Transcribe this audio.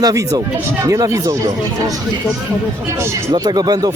Nienawidzą. Nienawidzą go. Dlatego będą.